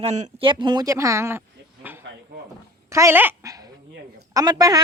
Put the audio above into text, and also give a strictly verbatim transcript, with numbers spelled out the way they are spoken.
กันเจ็บหูเจ็บหางนะ เจ็บหูไข่พ่อ ใครแหละ เอาเฮียนกับ เอามันไปหา